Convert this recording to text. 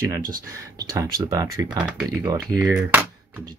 Just detach the battery pack that you got here. You can